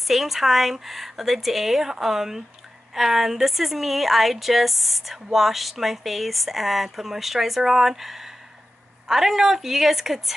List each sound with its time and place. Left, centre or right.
0.0 s a woman's voice: centre